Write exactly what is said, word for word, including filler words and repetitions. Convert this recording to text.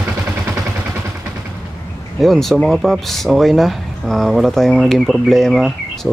Ayun, so mga paps, okay na. Uh, wala tayong naging problema. So